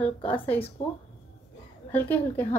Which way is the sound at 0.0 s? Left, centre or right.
Centre.